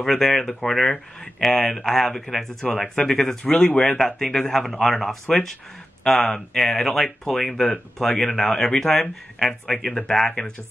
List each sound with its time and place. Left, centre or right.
0.0 s speech: centre
8.1 s speech: left
8.4 s speech: centre